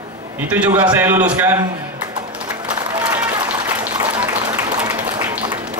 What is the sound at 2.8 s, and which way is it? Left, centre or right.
Applause, centre.